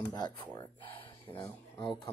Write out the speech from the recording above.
Back for it. You know, I'll come.